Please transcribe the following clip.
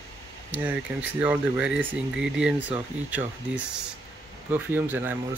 Yeah, you can see all the various ingredients of each of these perfumes, and I'm